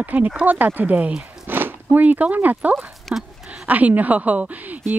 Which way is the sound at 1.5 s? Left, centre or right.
Right.